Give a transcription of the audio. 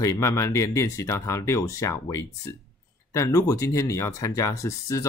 可以慢慢练，练习到它6下为止。但如果今天你要参加是私。